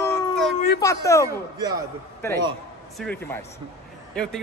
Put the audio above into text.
Empatamos! Viado. Peraí, ó. Segura aqui, Márcio. Eu tenho